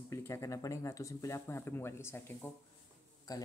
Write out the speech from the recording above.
Simply क्या करना पड़ेगा, तो सिंपली आपको यहाँ पे मोबाइल की सेटिंग को कर।